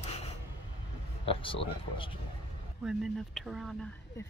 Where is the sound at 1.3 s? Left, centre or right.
Left.